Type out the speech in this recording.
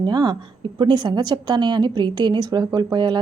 ఇప్పుడు నీ సంగతి చెప్తానే అని ప్రీతిని స్పృహ కోల్పోయేలా.